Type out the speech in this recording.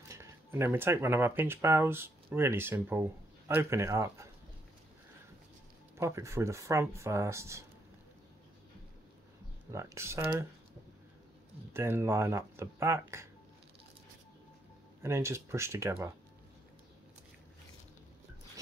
And then we take one of our pinch bails, really simple, open it up, pop it through the front first, like so, then line up the back, and then just push together.